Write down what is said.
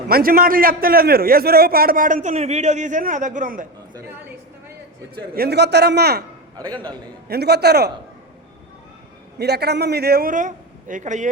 మంచి మాటలు చెప్తలేదు మీరు. యేసురావు పాట పాడడంతో నేను వీడియో తీసాను, నా దగ్గర ఉంది. ఎందుకు వస్తారమ్మా? అడగండి వాళ్ళని. ఎందుకు వస్తారు? మీరు ఎక్కడమ్మా? మీది ఏ ఊరు? ఇక్కడ ఏ?